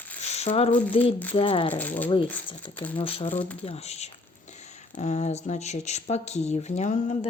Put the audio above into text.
Шарудить дерево, листя таке в нього шарудяще. Значить, шпаківня.